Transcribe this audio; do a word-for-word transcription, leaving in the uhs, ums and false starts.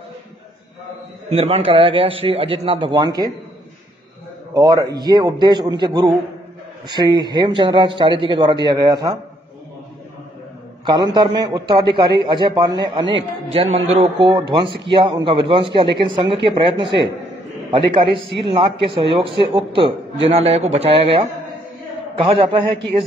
निर्माण कराया गया श्री अजितनाथ भगवान के, और ये उपदेश उनके गुरु श्री हेमचंद्राचार्य जी के द्वारा दिया गया था। कालांतर में उत्तराधिकारी अजय पाल ने अनेक जैन मंदिरों को ध्वंस किया, उनका विध्वंस किया, लेकिन संघ के प्रयत्न से अधिकारी सील नाग के सहयोग से उक्त जिनालय को बचाया गया। कहा जाता है कि इस।